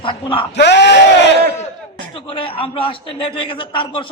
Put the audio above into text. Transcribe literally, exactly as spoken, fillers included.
থাকবো না। কষ্ট করে আমরা আসতে লেট হয়ে গেছে, তারপর।